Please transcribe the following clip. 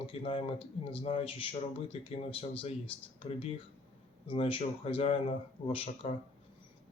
Наймит і, не знаючи, що робити, кинувся в заїзд. Прибіг, знайшов хазяїна лошака.